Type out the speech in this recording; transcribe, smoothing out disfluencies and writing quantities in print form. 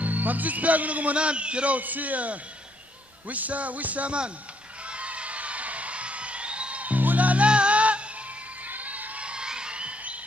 Mamsis peg no kumonan, quiero si wisha, wisha man. Ulala.